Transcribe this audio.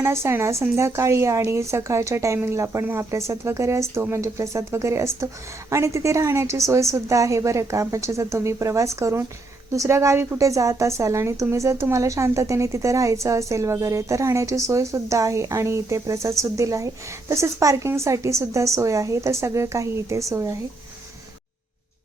असताना संध्याकाळी आणि सकाळच्या टायमिंगला पण महाप्रसाद वगैरे असतो, म्हणजे प्रसाद वगैरे असतो आणि तिथे राहण्याची सोयसुद्धा आहे बरं का. म्हणजे जर तुम्ही प्रवास करून दुसऱ्या गावी कुठे जात असाल आणि तुम्ही जर तुम्हाला शांततेने तिथे राहायचं असेल वगैरे, तर राहण्याची सोयसुद्धा आहे आणि इथे प्रसादसुद्धा आहे. तसेच पार्किंगसाठी सुद्धा सोय आहे. तर सगळं काही इथे सोय आहे.